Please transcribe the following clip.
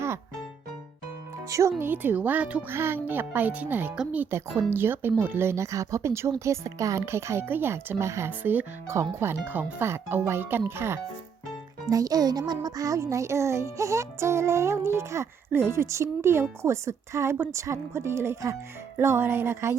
ช่วงนี้ถือว่าทุกห้างเนี่ยไปที่ไหนก็มีแต่คนเยอะไปหมดเลยนะคะ เพราะเป็นช่วงเทศกาลใครๆก็อยากจะมาหาซื้อของขวัญของฝากเอาไว้กันค่ะ ไหนเอ่ยน้ำมันมะพร้าวอยู่ไหนเอ่ยเฮ้เจอแล้วนี่ค่ะ เหลืออยู่ชิ้นเดียวขวดสุดท้ายบนชั้นพอดีเลยค่ะ รออะไรล่ะคะ